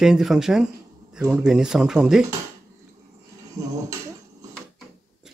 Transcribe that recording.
Change the function, there won't be any sound from the No.